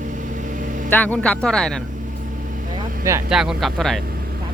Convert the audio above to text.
จ้างคนขับเท่าไหร่นั่น เนี่ยจ้างคนขับเท่าไหร่